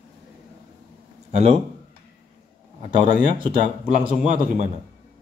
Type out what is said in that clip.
Halo? Ada orangnya? Sudah pulang semua atau gimana?